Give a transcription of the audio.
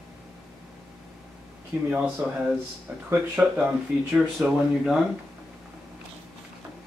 Qume also has a quick shutdown feature, so when you're done,